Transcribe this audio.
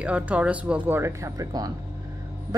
A Taurus, Virgo, or a Capricorn. But